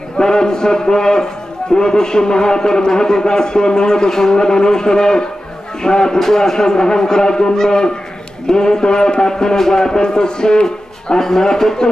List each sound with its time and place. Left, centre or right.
0.2 s a man's voice: left
11.1 s a man's voice: centre